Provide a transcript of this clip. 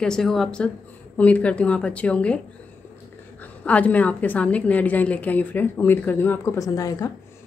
कैसे हो आप सब? उम्मीद करती हूँ आप अच्छे होंगे। आज मैं आपके सामने एक नया डिज़ाइन लेके आई हूँ फ्रेंड्स, उम्मीद करती हूँ आपको पसंद आएगा।